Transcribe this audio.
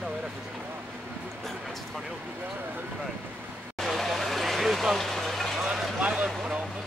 Het zit gewoon heel goed.